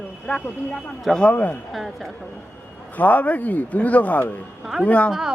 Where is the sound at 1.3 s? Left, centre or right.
Left.